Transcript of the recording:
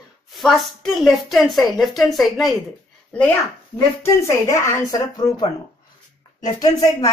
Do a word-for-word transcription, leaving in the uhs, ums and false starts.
First left hand side, left hand சைட்னா இது இல்லையா? Left hand side ஆன்சரை ப்ரூவ் பண்ணுவோம். Left hand side.